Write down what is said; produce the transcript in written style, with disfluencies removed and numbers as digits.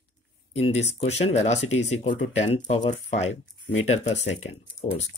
In this question, velocity is equal to 10 power 5 meter per second whole square.